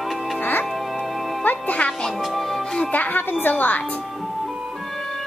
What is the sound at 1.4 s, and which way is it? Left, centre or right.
Music, left.